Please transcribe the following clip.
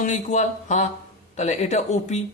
Equal. হ্যাঁ, তাহলে এটা ওপি।